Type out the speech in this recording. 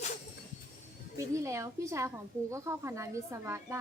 ปีที่แล้วพี่ชายของภูก็เข้าคณะวิศวะได้